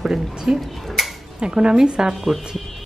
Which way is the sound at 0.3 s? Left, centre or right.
Centre.